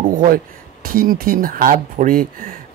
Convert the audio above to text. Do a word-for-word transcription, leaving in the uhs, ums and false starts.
হয়, thin thin হাত ভৰি।